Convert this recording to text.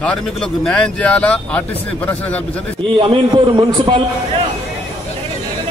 కార్మికులకు న్యాయం చేయాలా, ఆర్టీసీని పరిరక్షణ కల్పించండి. ఈ అమీన్పూర్ మున్సిపల్.